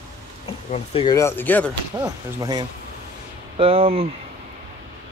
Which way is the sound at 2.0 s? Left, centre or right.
Centre.